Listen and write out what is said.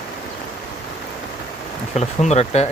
আসলে সুন্দর একটা।